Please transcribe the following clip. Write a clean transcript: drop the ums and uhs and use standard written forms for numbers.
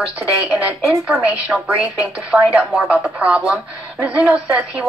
Today in an informational briefing to find out more about the problem. Mizuno says he